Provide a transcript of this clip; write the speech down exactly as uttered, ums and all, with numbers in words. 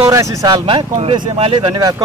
चौरासी सालमा कङ्ग्रेस एमाले धन्यवाद।